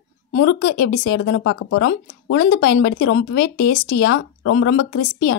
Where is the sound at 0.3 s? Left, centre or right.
Left.